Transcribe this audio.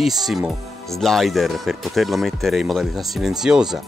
Slider per poterlo mettere in modalità silenziosa.